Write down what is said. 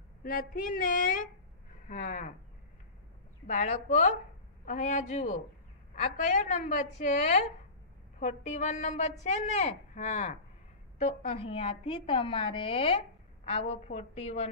નથી ને? હા બાળકો, અહીંયા જુઓ, આ કયો નંબર છે? 41 નંબર છે ને? હા, તો અહીંયાથી તમારે આવો 41.